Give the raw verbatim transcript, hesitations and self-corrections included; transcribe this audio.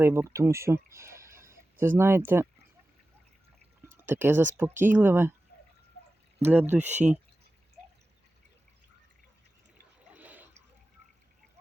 Рибок, тому що це, знаєте, таке заспокійливе для душі.